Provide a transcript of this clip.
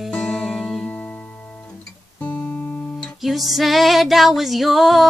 You said I was yours.